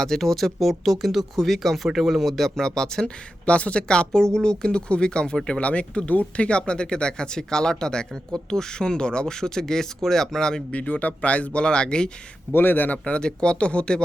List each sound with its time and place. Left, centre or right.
0.0 s speech: centre
2.6 s speech: centre
3.4 s speech: left
5.5 s speech: left; by 10.6 s centre
10.7 s a man's voice: left
11.6 s speech: left
12.5 s a man's voice: left
13.1 s speech: left